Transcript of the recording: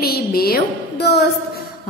બેવ દોસ્ત.